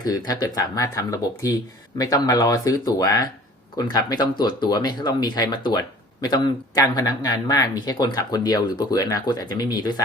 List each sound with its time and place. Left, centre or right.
0.0 s speech: centre